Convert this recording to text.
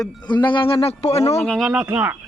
Nanganganak po ano? Oo, nanganganak nga.